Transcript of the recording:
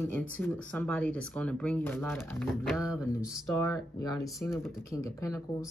Into somebody that's going to bring you a lot of a new love, a new start. We already seen it with the King of Pentacles.